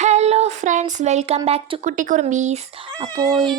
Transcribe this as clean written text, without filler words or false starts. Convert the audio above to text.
Hello friends, welcome back to Kuttikkurumbees. അപ്പോൾ